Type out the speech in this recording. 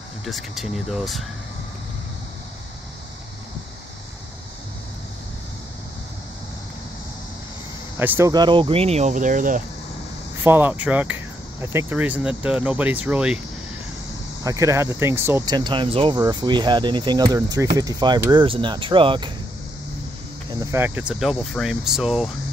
They've discontinued those. I still got old Greenie over there, the Fallout truck. I think the reason that nobody's really... I could have had the thing sold 10 times over if we had anything other than 355 rears in that truck. And the fact it's a double frame, so...